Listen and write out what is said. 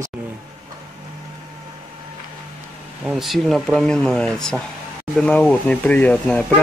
Он сильно проминается. Особенно вот неприятная. Прям.